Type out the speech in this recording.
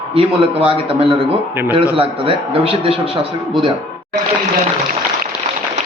ಈ ಮೂಲಕವಾಗಿ ತಮ್ಮೆಲ್ಲರಿಗೂ ತಿಳಿಸಲಾಗ್ತದೆ. ಗವಿಸಿದ್ದೇಶ್ವರ ಶಾಸ್ತ್ರಿಗಳು, ಬೂದಿಹಾಳ. ಜನರು.